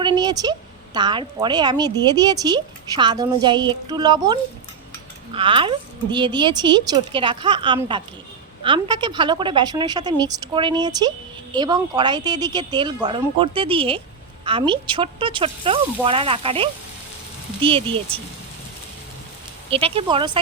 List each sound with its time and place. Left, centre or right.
0.0 s speech: centre
19.7 s speech: centre